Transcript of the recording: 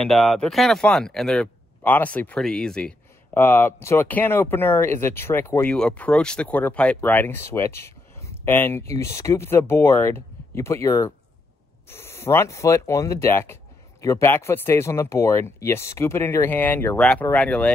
And they're kind of fun, and they're honestly pretty easy. So a can opener is a trick where you approach the quarterpipe riding switch, and you scoop the board. You put your front foot on the deck, your back foot stays on the board, you scoop it into your hand, you wrap it around your leg.